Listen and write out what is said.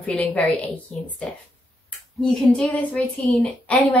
Feeling very achy and stiff. You can do this routine anywhere.